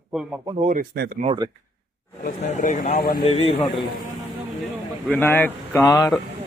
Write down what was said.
Full ಮಾಡ್ಕೊಂಡು ಹೋಗ್ರಿ ಸ್ನೇಹಿತರೆ. ನೋಡ್ರಿ ಹಲೋ ಸ್ನೇಹಿತರೆ, ಈಗ ನಾವು ಬಂದೇವಿ. ಈಗ ನೋಡ್ರಿ, ವಿನಾಯಕ್ ಕಾರ್.